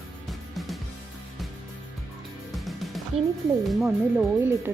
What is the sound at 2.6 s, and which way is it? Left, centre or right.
Music, centre.